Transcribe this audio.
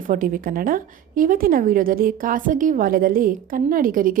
TV Kannada. ಇವತ್ತಿನ ವಿಡಿಯೋದಲ್ಲಿ ಖಾಸಗಿ ವಲಯದಲ್ಲಿ ಕನ್ನಡಿಗರಿಗೆ.